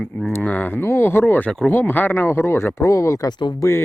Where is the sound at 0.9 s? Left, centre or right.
Left.